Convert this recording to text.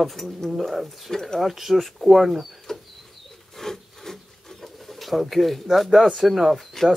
That's just one. Okay, that's enough.